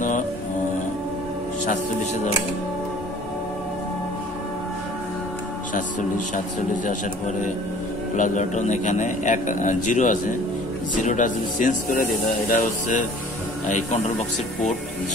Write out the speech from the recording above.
47-এ যাবো। 47 আসার পরে প্লাস বাটন, এখানে 1 0 আছে, জিরোটা যদি চেঞ্জ করে দিই, এটা হচ্ছে এই কন্ট্রোল বক্সের কোড।